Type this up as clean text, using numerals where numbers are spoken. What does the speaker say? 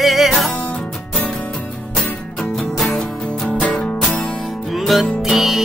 But the